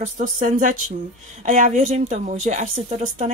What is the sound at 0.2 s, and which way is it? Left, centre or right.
Speech, right.